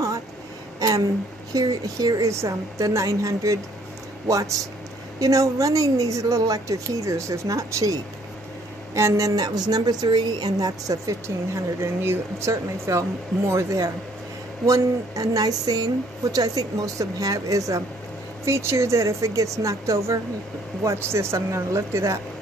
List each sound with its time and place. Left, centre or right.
0.7 s a sound: right
1.5 s a woman's voice: right
2.3 s a woman's voice: right
10.9 s a woman's voice: right
11.8 s a woman's voice: right
18.4 s a woman's voice: right